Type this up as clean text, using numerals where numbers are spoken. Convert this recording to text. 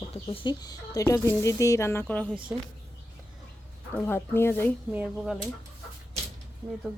করতে কইছি। তো এটা ভেন্ডি দিয়েই রান্না করা হয়েছে। তো ভাত নিয়ে যাই মেয়ের বোগালে, মেয়ে তো।